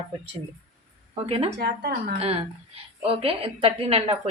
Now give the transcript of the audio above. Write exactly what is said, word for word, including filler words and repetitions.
వచ్చింది, ఓకేనా? చేస్తానమ్మా. ఆ, okay, thirteen and half.